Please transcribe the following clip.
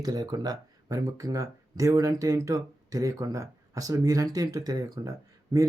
తెలియకుండా, మరి ముఖ్యంగా దేవుడు అంటే ఏంటో తెలియకుండా, అసలు మీరంటే ఏంటో తెలియకుండా, మీరు.